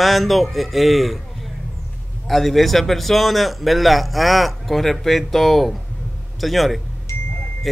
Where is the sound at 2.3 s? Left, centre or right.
Centre.